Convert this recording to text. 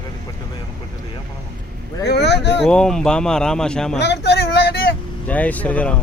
Om Bama Rama Shyama. Jai Shriram.